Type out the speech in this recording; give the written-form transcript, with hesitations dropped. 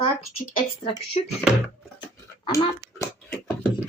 Daha küçük, ekstra küçük. Ama.